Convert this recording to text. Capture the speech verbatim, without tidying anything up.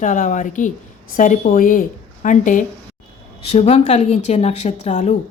వారికి సరిపోయే, అంటే శుభం కలిగించే నక్షత్రాలు.